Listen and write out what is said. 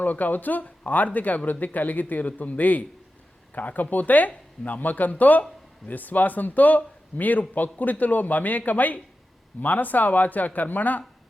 కావచ్చు, ఆర్థిక అభివృద్ధి కలిగి తీరుతుంది. కాకపోతే నమ్మకంతో, విశ్వాసంతో మీరు ప్రకృతిలో మమేకమై మనసా వాచ కర్మణ.